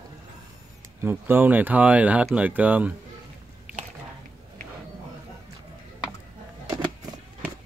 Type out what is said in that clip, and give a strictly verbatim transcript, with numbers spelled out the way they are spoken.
Một tô này thôi là hết nồi cơm.